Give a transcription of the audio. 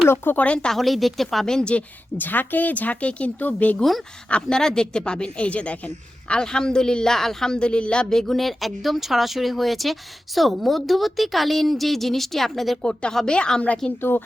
লক্ষ্য করেন তাহলেই দেখতে পাবেন যে ঝাঁকে ঝাঁকে কিন্তু বেগুন আপনারা দেখতে পাবেন। এই যে দেখেন, আলহামদুলিল্লাহ আলহামদুলিল্লাহ, বেগুনের একদম ছড়াছড়ি হয়েছে। সো মধ্যবর্তীকালীন যে জিনিসটি আপনাদের করতে হবে, আমরা কিন্তু